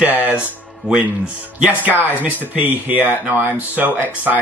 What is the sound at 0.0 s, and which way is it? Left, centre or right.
Speech, centre.